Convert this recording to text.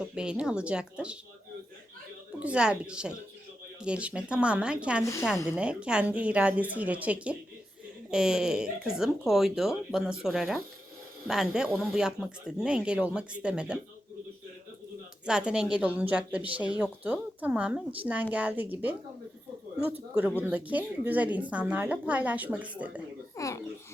Çok beğeni alacaktır. Bu güzel bir şey. Gelişme tamamen kendi kendine, kendi iradesiyle çekip kızım koydu bana sorarak. Ben de onun bu yapmak istediğine engel olmak istemedim. Zaten engel olunacak da bir şey yoktu. Tamamen içinden geldiği gibi YouTube grubundaki güzel insanlarla paylaşmak istedi. Evet.